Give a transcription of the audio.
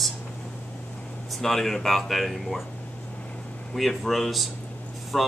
It's not even about that anymore. We have rose from